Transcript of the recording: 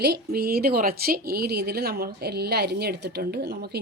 വീതി കുറച്ച് ഈ രീതിയിൽ നമ്മൾ എല്ലാം അരിഞ്ഞെടുത്തിട്ടുണ്ട്. നമുക്ക്.